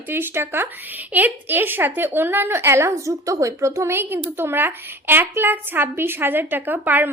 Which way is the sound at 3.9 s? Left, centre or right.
Right.